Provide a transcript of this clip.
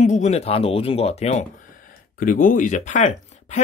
부분에 다 넣어준 것 같아요. 그리고 이제 팔.